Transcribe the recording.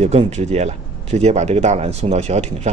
就更直接了，直接把这个大缆送到小艇上。